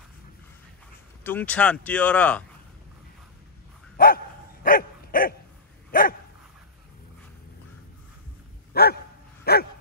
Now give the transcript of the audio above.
뚱찬 뛰어라.